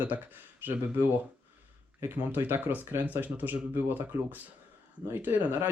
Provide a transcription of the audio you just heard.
Tak, żeby było. Jak mam to i tak rozkręcać, no to żeby było tak luks. No i tyle, na razie.